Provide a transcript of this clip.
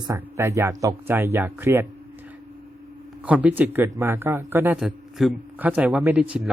สรรคแต่อย่าตกใจอย่าเครียด คนพิจิกเกิดมาก็น่าจะคือเข้าใจว่าไม่ได้ชิน